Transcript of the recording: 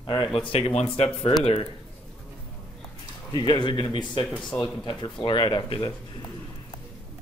All right, let's take it one step further. You guys are going to be sick of silicon tetrafluoride after this.